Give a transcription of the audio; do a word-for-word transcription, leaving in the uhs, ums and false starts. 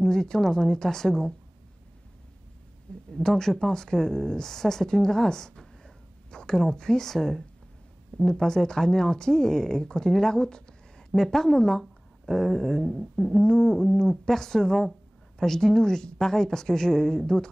Nous étions dans un état second. Donc je pense que ça, c'est une grâce pour que l'on puisse ne pas être anéanti et, et continuer la route. Mais par moments, euh, nous, nous percevons, enfin je dis nous, pareil, parce que d'autres.